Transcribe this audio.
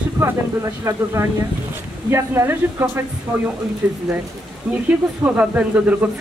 Przykładem do naśladowania, jak należy kochać swoją ojczyznę. Niech jego słowa będą drogowskazem.